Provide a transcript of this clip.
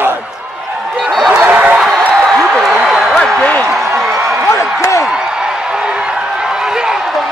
You believe that? What a game! What a game!